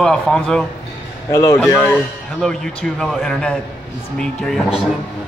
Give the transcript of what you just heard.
Alfonso. Hello, Gary. Hello, YouTube. Hello, Internet. It's me, Gary Hutchison.